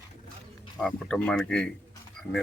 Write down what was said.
ఆ కుటుంబానికి అన్ని.